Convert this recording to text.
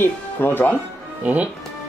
Chronodron.